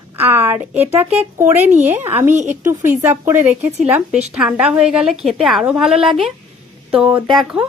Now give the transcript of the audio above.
আর এটাকে করে নিয়ে আমি একটু ফ্রিজ আপ করে রেখেছিলাম, বেশ ঠান্ডা হয়ে গেলে খেতে আরও ভালো লাগে। তো দেখো।